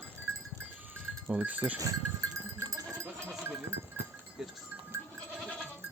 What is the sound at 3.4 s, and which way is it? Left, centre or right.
Goat, right.